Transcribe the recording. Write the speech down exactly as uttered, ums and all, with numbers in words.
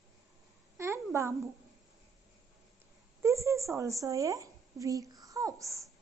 and bamboo. This is also a weak house.